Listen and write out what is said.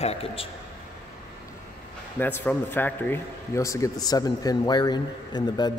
Package. And that's from the factory. You also get the 7-pin wiring in the bed.